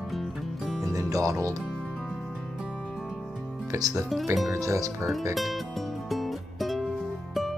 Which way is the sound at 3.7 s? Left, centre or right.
Right.